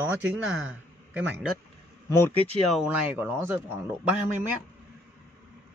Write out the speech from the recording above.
Đó chính là cái mảnh đất. Một cái chiều này của nó rơi khoảng độ 30 mét.